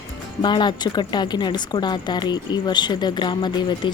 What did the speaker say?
ಭಾಳ ಅಚ್ಚುಕಟ್ಟಾಗಿ ನಡೆಸ್ಕೊಡತ್ತಾರಿ ಈ ವರ್ಷದ ಗ್ರಾಮ ದೇವತೆ.